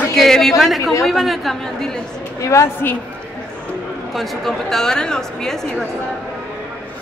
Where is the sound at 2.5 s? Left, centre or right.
Left.